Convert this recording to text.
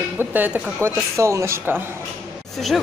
Как будто это какое-то солнышко. Сижу.